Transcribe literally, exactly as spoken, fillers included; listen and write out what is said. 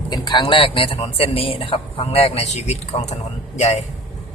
เป็นครั้งแรกในถนนเส้นนี้นะครับ ครั้งแรกในชีวิตของถนนใหญ่